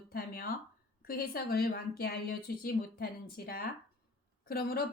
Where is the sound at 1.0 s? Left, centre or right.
Left.